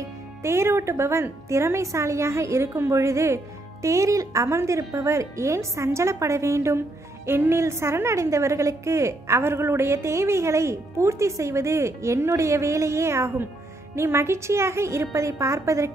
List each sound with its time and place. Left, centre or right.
0.4 s a woman's voice: right